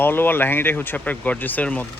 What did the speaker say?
All over লেহেঙ্গাটাই হচ্ছে আপনার গর্জেসের মধ্যে।